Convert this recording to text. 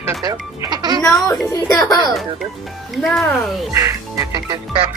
No, no. No. You think it's